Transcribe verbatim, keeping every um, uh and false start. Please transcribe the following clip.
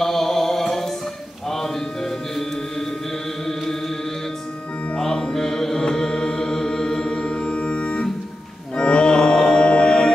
Հավիտենից։ Ամեն։